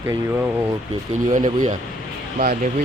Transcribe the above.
Gu'nyuoz oc, bieqc gu'nyuoz ninh mbuo yaac maaih ninh mbuo.